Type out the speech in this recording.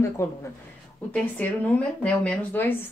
Coluna. O terceiro número, né, o menos 2,